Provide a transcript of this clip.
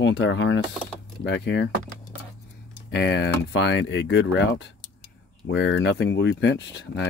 Whole entire harness back here and find a good route where nothing will be pinched. And I